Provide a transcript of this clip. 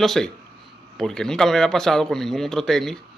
Lo sé, porque nunca me había pasado con ningún otro tenis.